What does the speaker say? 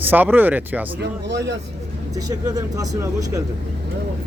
Sabrı öğretiyor aslında. Kolay gelsin. Teşekkür ederim Tahsin abi, hoş geldin.